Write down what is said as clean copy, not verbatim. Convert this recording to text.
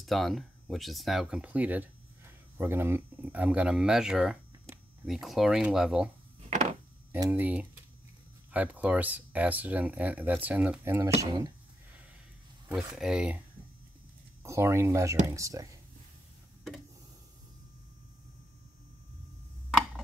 Done, which is now completed, I'm gonna measure the chlorine level in the hypochlorous acid that's in the machine with a chlorine measuring stick.